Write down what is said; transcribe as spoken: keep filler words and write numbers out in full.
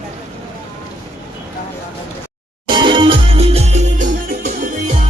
(no speech)